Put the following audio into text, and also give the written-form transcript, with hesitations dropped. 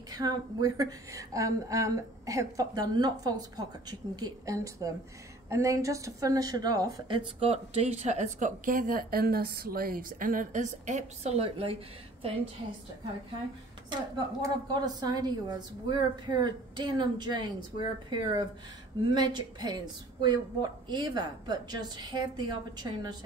Can't wear, they're not false pockets, you can get into them. And then just to finish it off, it's got detail, it's got gather in the sleeves, and it is absolutely fantastic, okay? So, but what I've got to say to you is, wear a pair of denim jeans, wear a pair of magic pants, wear whatever, but just have the opportunity.